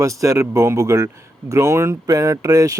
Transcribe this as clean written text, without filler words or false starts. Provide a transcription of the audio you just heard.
Buster ബോംബുകൾ, ground penetration.